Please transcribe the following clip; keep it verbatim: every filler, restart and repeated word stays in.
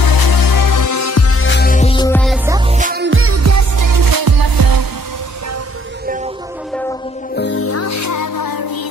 We rise up from the dust and claim our throne. We all have our reasons.